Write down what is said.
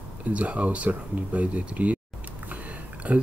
The house surrounded by the tree. As